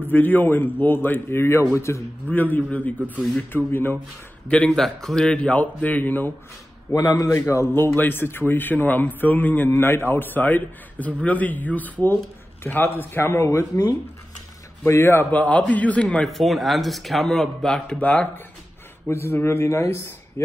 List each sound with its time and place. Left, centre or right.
0.0 s a man's voice: left
2.2 s a man's voice: left
4.5 s a man's voice: left
4.7 s a man's voice: centre
5.5 s a man's voice: left
6.9 s a man's voice: left
7.7 s a man's voice: left
9.7 s a man's voice: left
13.2 s a man's voice: left
14.9 s a man's voice: left
15.3 s a man's voice: left
16.3 s a man's voice: centre
17.9 s a man's voice: left
19.0 s a man's voice: left